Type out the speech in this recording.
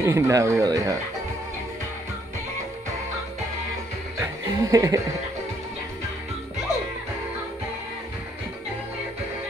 Not really, huh?